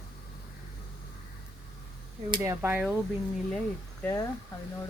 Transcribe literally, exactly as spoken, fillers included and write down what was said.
എവിടെയാ ബയോ ബിന്നിൽ ഇട്ട് അതിനോട്.